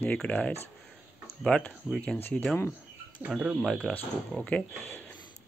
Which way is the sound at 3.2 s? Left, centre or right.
Centre.